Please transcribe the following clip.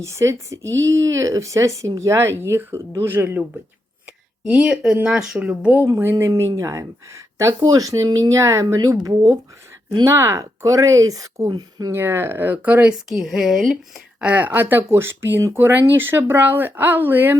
Місяць, і вся сім'я їх дуже любить. І нашу любов ми не міняємо. Також не міняємо любов на корейський гель, а також пінку раніше брали, але